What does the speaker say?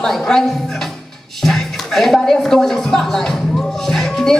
Like, right? Everybody else going in the spotlight. Then